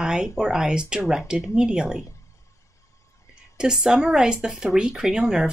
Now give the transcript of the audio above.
Eye or eyes directed medially. To summarize the three cranial nerves